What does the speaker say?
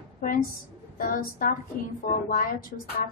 Press the start key for a while to start.